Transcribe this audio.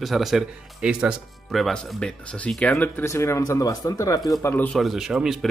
Empezar a hacer estas pruebas betas. Así que Android 13 viene avanzando bastante rápido para los usuarios de Xiaomi.